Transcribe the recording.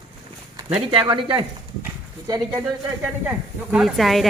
ไหนดีใจก่อน ดีใจ ดีใจ ดีใจ ดีใจ ดีใจ ดีใจ ดีใจ